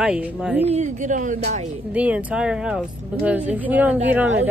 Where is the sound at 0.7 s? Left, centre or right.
Right.